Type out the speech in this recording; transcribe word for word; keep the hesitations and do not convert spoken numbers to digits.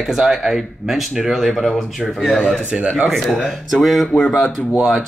Because I, I mentioned it earlier, but I wasn't sure if I was allowed Yeah, yeah. to say that. Okay, You can say cool. that. So we're, we're about to watch.